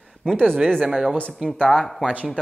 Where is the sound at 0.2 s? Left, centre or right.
Centre.